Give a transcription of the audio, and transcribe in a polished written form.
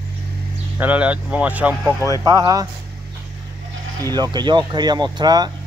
Ahora le vamos a echar un poco de paja. Y lo que yo os quería mostrar.